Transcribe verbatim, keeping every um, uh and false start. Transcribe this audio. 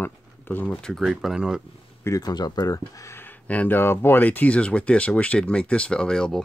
Doesn't look too great, but I know the video comes out better. And uh, boy, they tease us with this. I wish they'd make this available.